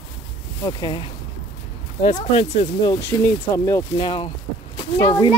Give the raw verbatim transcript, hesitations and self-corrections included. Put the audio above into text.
Okay. That's Princess milk. She needs her milk now. So we.